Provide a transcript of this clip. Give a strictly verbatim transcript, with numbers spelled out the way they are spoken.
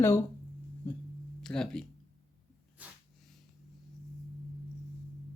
Hello. Lovely.